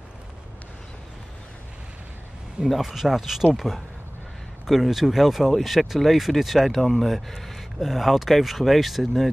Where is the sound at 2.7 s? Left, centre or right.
Centre.